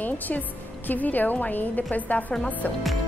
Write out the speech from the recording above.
Que virão aí depois da formação.